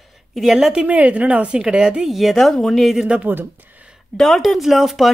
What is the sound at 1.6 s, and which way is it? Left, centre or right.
Speech, centre.